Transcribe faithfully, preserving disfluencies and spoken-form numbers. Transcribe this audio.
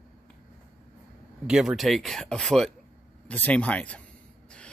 give or take a foot, the same height.